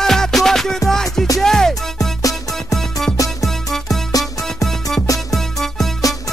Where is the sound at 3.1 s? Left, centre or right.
Left.